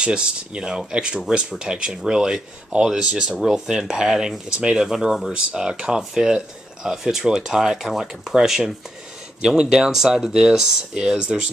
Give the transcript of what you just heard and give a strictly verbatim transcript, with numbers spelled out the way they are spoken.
Just, you know, extra wrist protection, really. All it is just a real thin padding. It's made of Under Armour's uh, CompFit. Uh, fits really tight, kind of like compression. The only downside to this is there's